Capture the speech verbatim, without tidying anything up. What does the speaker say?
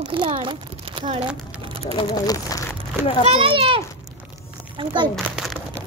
खिला रहे खा रहे। चलो भाई मैं पहले ये अंकल।